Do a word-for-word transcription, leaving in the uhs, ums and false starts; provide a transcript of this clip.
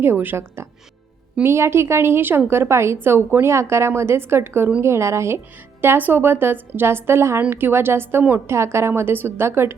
घेऊ शकता. मी या ठिकाणी ही शंकरपाळी चौकोनी आकारामध्येच कट करून घेणार आहे. त्यासोबतच जास्त लहान किंवा जास्त मोठ्या आकारामध्ये सुद्धा कट.